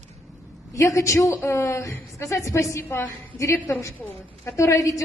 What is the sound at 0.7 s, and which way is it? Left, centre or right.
A woman's voice, left.